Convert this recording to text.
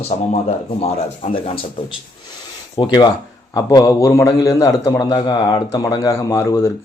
சமமாக தான் இருக்கும், மாறாது. அந்த கான்செப்டை வச்சு. ஓகேவா? அப்போது ஒரு மடங்கிலேருந்து அடுத்த மடங்காக மாறுவதற்கு.